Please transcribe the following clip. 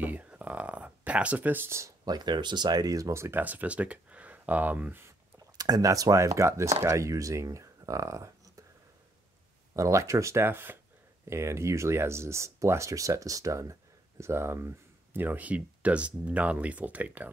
Pacifists, like their society is mostly pacifistic. And that's why I've got this guy using an electrostaff, and he usually has his blaster set to stun. You know, he does non-lethal takedown.